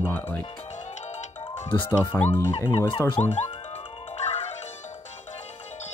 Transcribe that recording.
About like the stuff I need. Anyway, Starstorm.